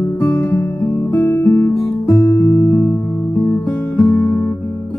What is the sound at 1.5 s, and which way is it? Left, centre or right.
Guitar, left.